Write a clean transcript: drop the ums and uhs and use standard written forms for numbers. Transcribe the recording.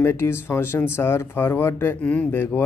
Primitive functions are forward and backward.